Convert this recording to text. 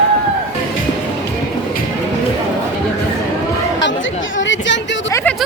Öğreteceğim diyordum. Efe.